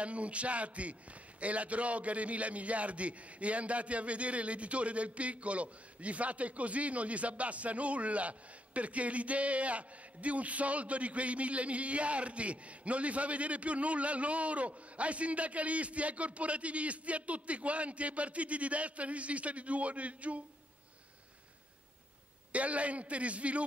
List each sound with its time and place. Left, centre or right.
0.0 s a man's voice: right
22.5 s a man's voice: right